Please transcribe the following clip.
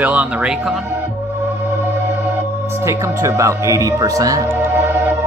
Still on the Raycon. Let's take them to about 80%.